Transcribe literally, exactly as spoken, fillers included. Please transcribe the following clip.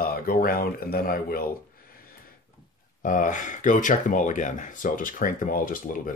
Uh, go around, and then I will uh, go check them all again. So I'll just crank them all just a little bit.